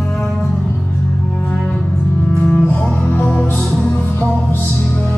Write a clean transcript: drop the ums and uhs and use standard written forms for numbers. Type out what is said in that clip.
One more sniff,